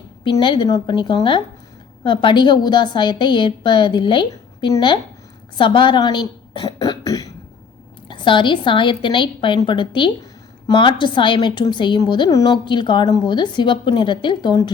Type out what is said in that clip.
பின்னர் இது நோட் பண்ணிக்கோங்க, படிக ஊதா சாயத்தை ஏற்பதில்லை. பின்னர் சபாரானின் சாயத்தினை பயன்படுத்தி மாற்று சாயமேற்றம் செய்யும்போது நுண்ணோக்கியில் காணும்போது சிவப்பு நிறத்தில் தோன்றுகிறது.